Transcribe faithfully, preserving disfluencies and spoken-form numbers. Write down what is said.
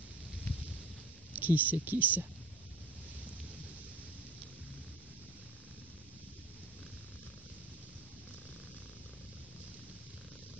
Кіся, кіся.